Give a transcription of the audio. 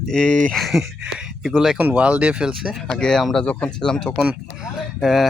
এগুলো এখন ওয়াল দিয়ে ফেলছে। আগে আমরা যখন ছিলাম তখন।